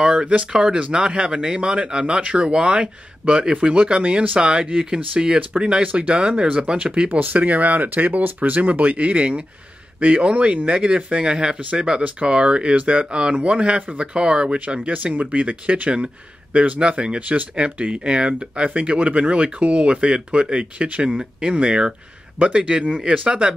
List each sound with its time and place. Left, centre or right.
0.1 s speech: right
4.4 s speech: right
5.8 s speech: right
7.1 s speech: right; by 12.0 s centre
12.0 s speech: right
23.0 s speech: right